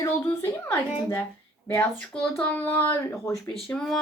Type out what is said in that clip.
Olduğunu söyleyeyim mi marketimde? Beyaz çikolatam var, hoşbeşim var.